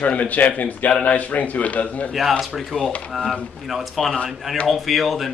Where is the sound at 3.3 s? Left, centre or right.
Centre.